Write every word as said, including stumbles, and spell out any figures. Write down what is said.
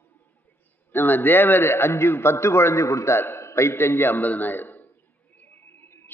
நம்ம தேவர் அஞ்சு பத்து குழந்தை கொடுத்தார், பைத்தஞ்சு ஐம்பதனாயிரம்.